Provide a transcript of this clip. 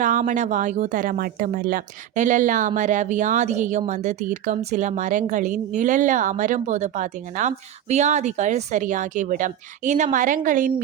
பிராமண வாயு தர மட்டுமல்ல, நிழல்ல அமர வியாதியையும் வந்து தீர்க்கும். சில மரங்களின் நிழல்ல அமரும் போது பார்த்தீங்கன்னா வியாதிகள் சரியாகிவிடும். இந்த மரங்களின்